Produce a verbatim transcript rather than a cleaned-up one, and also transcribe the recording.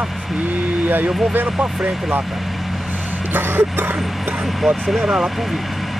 E aí eu vou vendo pra frente lá, cara. Pode acelerar lá pro vídeo.